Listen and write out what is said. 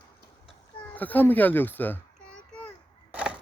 Kaka mı geldi yoksa?